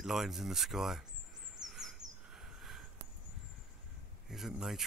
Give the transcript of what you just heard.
Lines in the sky. Isn't nature